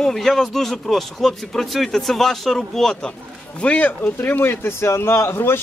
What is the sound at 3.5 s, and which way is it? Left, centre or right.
Speech, left.